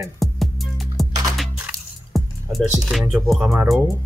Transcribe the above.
Ada si Cencopo Camaro.